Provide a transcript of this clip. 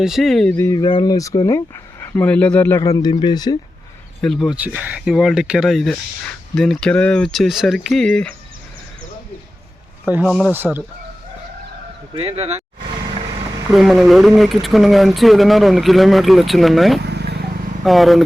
ఇది వ్యాన్లో వేసుకొని మన వెళ్ళేదారిలో ఎక్కడ దింపేసి వెళ్ళిపోవచ్చు. ఇవాళ కిరాయి ఇదే. దీని కిరాయి వచ్చేసరికి 1500 ఇస్తారు. ఇప్పుడు మనం లోడింగ్ ఎక్కించుకున్న కాంచి ఏదైనా 2 కిలోమీటర్లు వచ్చిందన్న. ఆ 2.